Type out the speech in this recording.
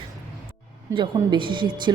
যখন বেশি শীত ছিল।